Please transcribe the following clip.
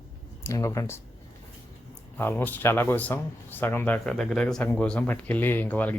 ఇంకా friends almost చాలా కోసం సగం దాకా దగ్గర దగ్గర సగం కోసం పట్టుకెళ్ళి ఇంకా వాళ్ళకి.